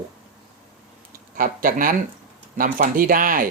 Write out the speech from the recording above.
ครับจากนั้นนำฟันที่ได้